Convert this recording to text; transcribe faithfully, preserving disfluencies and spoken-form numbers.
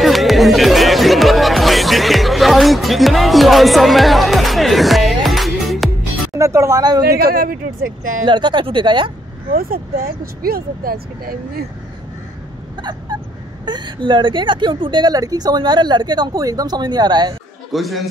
यार ये कितनी औसम है। ना तोड़वाना है। लड़का का भी टूट सकता है। लड़का का टूटेगा यार? हो सकता है, कुछ भी हो सकता है आज के टाइम में। लड़के का क्यों टूटेगा? लड़की की समझ में आ रहा है, लड़के का हमको एकदम समझ नहीं आ रहा है। कोई सेंस।